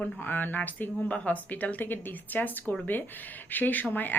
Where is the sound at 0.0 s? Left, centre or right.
Left.